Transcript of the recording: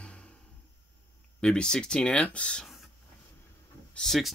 Maybe 16 amps. 16.